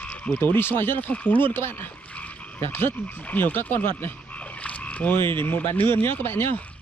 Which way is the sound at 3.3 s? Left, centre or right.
Left.